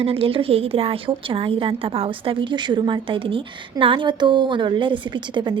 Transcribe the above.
ಎಲ್ಲರೂ ಹೇಗಿದ್ದೀರಾ? I hope ಚೆನ್ನಾಗಿದ್ದೀರಾ ಅಂತ ಭಾವಿಸ್ತಾ ವಿಡಿಯೋ ಶುರು ಮಾಡ್ತಾ ಇದ್ದೀನಿ. ನಾನಿವತ್ತು ಒಂದು ಒಳ್ಳೆ ರೆಸಿಪಿ ಜೊತೆ ಬಂದಿದ್ದೀನಿ.